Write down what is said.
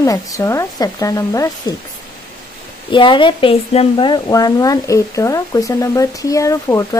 মেথছৰ chapter number 6, ইয়াৰে page number 118ৰ question number 3 আৰু 4টো।